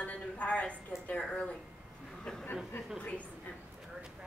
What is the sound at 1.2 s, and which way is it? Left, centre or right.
A woman's voice, centre.